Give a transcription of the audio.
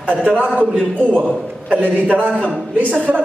التراكم للقوة الذي تراكم ليس خلال.